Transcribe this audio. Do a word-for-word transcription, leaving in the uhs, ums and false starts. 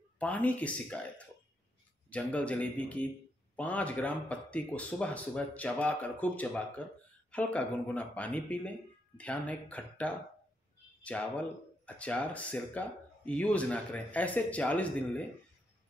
पानी की शिकायत हो, जंगल जलेबी की पाँच ग्राम पत्ती को सुबह सुबह चबाकर, खूब चबाकर हल्का गुनगुना पानी पी लें। ध्यान है, खट्टा चावल, अचार, सिरका यूज़ ना करें। ऐसे चालीस दिन लें।